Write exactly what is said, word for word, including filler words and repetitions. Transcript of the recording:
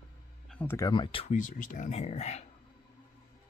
I don't think I have my tweezers down here.